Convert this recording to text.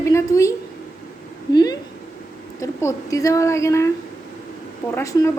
না তুই? হুম, তোর পড়তে যাওয়া লাগে না, পড়াশোনা।